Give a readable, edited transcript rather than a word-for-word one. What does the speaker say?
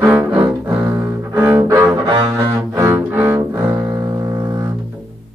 (no speech)